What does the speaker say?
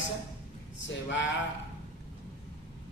Se va.